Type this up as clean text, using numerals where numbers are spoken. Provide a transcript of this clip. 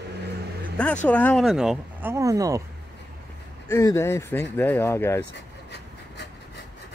That's what I want to know. I want to know who they think they are, guys.